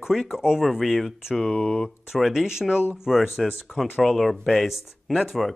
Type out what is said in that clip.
Quick overview to traditional versus controller-based network.